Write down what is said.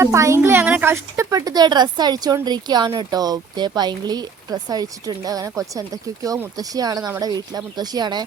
പൈങ്കിളി അങ്ങനെ കഷ്ടപ്പെട്ട് ഡ്രസ്സ് അഴിച്ചുകൊണ്ടിരിക്കുകയാണ് കേട്ടോ. പൈങ്കിളി ഡ്രസ്സ് അഴിച്ചിട്ടുണ്ട്. അങ്ങനെ കൊച്ചെന്തൊക്കെയൊക്കെയോ മുത്തശ്ശിയാണ്, നമ്മുടെ വീട്ടിലെ മുത്തശ്ശിയാണ്.